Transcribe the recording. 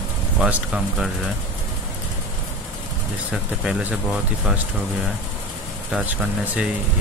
Fast काम कर रहा है। देख सकते पहले से बहुत ही फास्ट हो गया है। टच करने से ही।